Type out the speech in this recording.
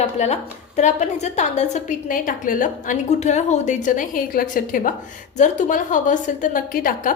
आपल्याला. तर आपण ह्याच्यात तांदळाचं पीठ नाही टाकलेलं आणि गुठळ्या होऊ द्यायचं नाही, हे एक लक्षात ठेवा. जर तुम्हाला हवं असेल तर नक्की टाका.